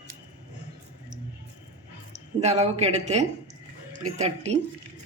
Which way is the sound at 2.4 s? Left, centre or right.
Right.